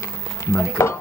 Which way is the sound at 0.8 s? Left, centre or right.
Left.